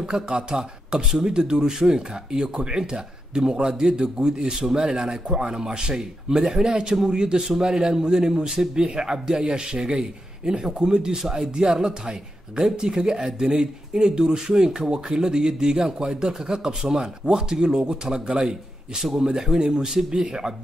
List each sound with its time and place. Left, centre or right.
0.1 s speech: right
4.6 s speech: centre; by 5.9 s right
6.3 s speech: centre
7.5 s speech: centre
7.8 s speech: right